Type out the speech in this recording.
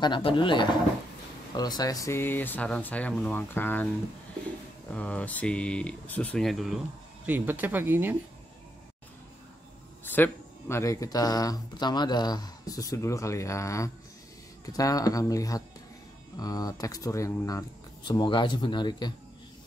Apa dulu ya? Kalau saya sih, saran saya menuangkan si susunya dulu. Ribet ya pagi ini nih. Sip, mari kita pertama ada susu dulu kali ya. Kita akan melihat tekstur yang menarik. Semoga aja menarik ya.